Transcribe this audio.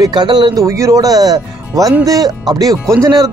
கடல்ல இருந்து உயிரோட வந்து அப்படியே கொஞ்ச நேரத்தில்.